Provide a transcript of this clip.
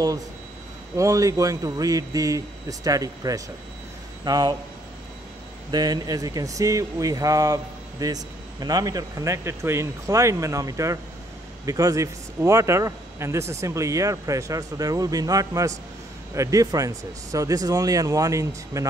Only going to read the static pressure. Now, then as you can see, we have this manometer connected to an inclined manometer, because if it's water and this is simply air pressure, so there will be not much differences. So this is only an 1-inch manometer.